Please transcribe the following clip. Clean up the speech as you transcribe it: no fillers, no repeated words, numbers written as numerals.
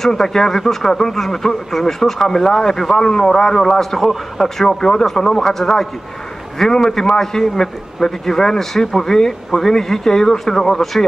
Τα κέρδη τους, κρατούν τους μισθούς χαμηλά, επιβάλλουν ωράριο λάστιχο, αξιοποιώντας τον νόμο Χατζηδάκη. Δίνουμε τη μάχη με την κυβέρνηση που δίνει γη και ύδωρ στην εργοδοσία.